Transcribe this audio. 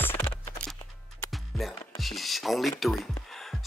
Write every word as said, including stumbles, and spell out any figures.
Now, she's only three.